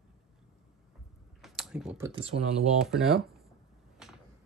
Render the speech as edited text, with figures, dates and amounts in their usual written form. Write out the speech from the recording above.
I think we'll put this one on the wall for now.